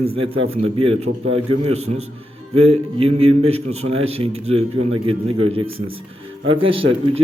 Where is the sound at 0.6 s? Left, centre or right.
Right.